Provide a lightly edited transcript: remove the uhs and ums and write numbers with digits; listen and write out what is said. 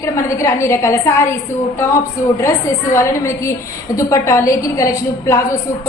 ఇక్కడ మన దగ్గర అన్ని రకాల సారీస్, టాప్స్, డ్రెస్సెస్, అలానే మనకి దుపట్టా, legging collection, palazzos.